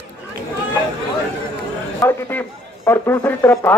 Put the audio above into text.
की टीम और दूसरी तरफ।